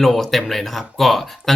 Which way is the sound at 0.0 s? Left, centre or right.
Centre.